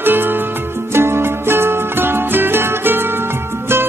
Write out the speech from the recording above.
(no speech)